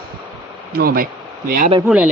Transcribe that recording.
ઓ ભાઈ, આ ભાઈ શું લઈ.